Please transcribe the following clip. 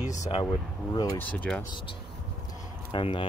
I would really suggest. And then